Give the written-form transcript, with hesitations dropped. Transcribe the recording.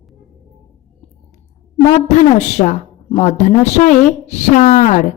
মধ্যাহ্নস্বা, মধ্যাহ্নস্বায়ে ষাঁড়।